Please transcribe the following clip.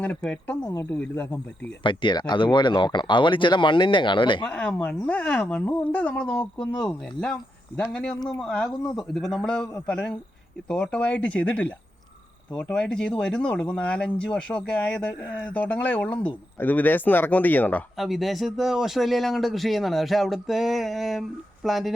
അങ്ങനെ പെട്ടെന്ന് അങ്ങോട്ട് വലുതാക്കാൻ പറ്റുക പറ്റിയല്ല. അതുപോലെ നോക്കണം. അതുപോലെ ചില മണ്ണിന്റെ കാണും അല്ലേ? മണ്ണും ഉണ്ട് നമ്മൾ നോക്കുന്നതും എല്ലാം. ഇതങ്ങനെയൊന്നും ആകുന്നതോ. ഇതിപ്പോൾ നമ്മൾ പലരും തോട്ടമായിട്ട് ചെയ്തിട്ടില്ല, തോട്ടമായിട്ട് ചെയ്ത് വരുന്നുള്ളൂ. ഇപ്പോൾ 4-5 വർഷമൊക്കെ ആയ തോട്ടങ്ങളെ ഉള്ളെന്ന് തോന്നുന്നു. ഇത് വിദേശത്ത് നിന്ന് ഇറക്കുമതി ചെയ്യുന്നുണ്ടോ? വിദേശത്ത് ഓസ്ട്രേലിയയിൽ അങ്ങോട്ട് കൃഷി ചെയ്യുന്നതാണ്. പക്ഷേ അവിടുത്തെ പ്ലാന്റിന്.